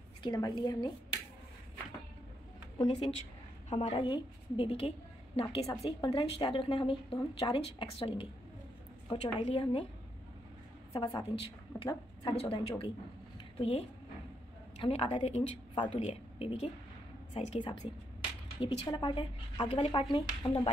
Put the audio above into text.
इसकी लंबाई ली है हमने 19 इंच। हमारा ये बेबी के नाप के हिसाब से 15 इंच तैयार रखना है हमें, तो हम 4 इंच एक्स्ट्रा लेंगे। और चौड़ाई ली है हमने 7.25 इंच, मतलब 14.5 इंच हो गई। तो ये हमने आधा आधा इंच फालतू लिया है बेबी के साइज़ के हिसाब से। ये पीछे वाला पार्ट है। आगे वाले पार्ट में हम लंबाई।